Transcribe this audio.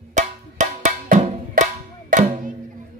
(no speech)